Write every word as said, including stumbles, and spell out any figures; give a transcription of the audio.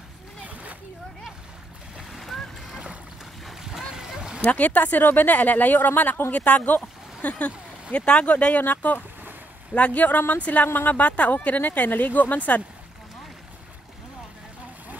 Nakita si Ruben eh, layo raman akong gitago. Gitago dayon ako. Lagyo raman sila ang mga bata. Okay ra na kay naligo man sad.